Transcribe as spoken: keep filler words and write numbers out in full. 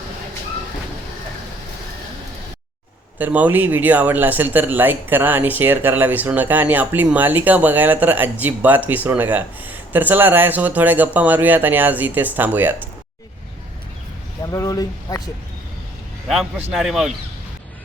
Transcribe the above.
तर माऊली, व्हिडिओ आवडला असेल तर लाईक करा आणि शेअर करायला विसरू नका आणि आपली मालिका बघायला तर अजिबात विसरू नका. तर चला, रायासोबत थोड्या गप्पा मारूयात आणि आज इथेच थांबूयात. Camera rolling, action. Ramakrishna Hari Mauli.